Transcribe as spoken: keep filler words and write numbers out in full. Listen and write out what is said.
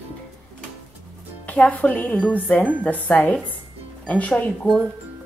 Carefully loosen the sides. Ensure you go.